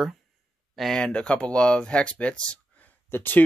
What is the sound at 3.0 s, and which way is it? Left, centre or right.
Speech, left.